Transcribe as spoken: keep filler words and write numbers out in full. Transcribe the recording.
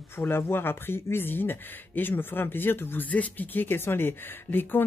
Pour l'avoir appris usine. Et je me ferai un plaisir de vous expliquer quelles sont les, les conditions.